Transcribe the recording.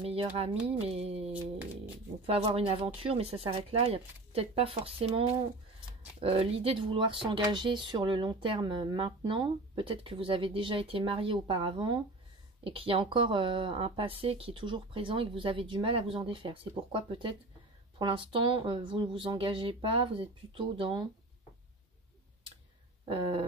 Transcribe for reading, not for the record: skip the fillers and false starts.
Meilleur ami, mais on peut avoir une aventure, mais ça s'arrête là. Il n'y a peut-être pas forcément l'idée de vouloir s'engager sur le long terme maintenant. Peut-être que vous avez déjà été marié auparavant et qu'il y a encore un passé qui est toujours présent et que vous avez du mal à vous en défaire. C'est pourquoi peut-être pour l'instant, vous ne vous engagez pas, vous êtes plutôt dans